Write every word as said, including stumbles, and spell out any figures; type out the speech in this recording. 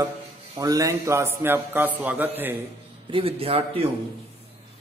Online class में आपका स्वागत है। प्रिय विद्यार्थियों,